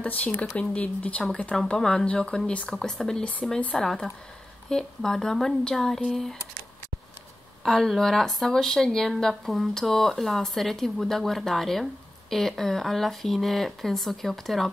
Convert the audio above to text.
Quindi diciamo che tra un po' mangio, condisco questa bellissima insalata e vado a mangiare. Allora, stavo scegliendo appunto la serie TV da guardare e alla fine penso che opterò.